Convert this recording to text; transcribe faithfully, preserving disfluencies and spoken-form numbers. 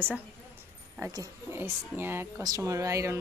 छ। Okay, yes यहाँ कस्टमरहरू आइरहनु।